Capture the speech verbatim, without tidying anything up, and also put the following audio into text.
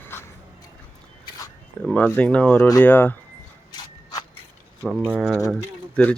பார்த்தீங்கன்னா ஒரு வழியாக நம்ம திருச்சி.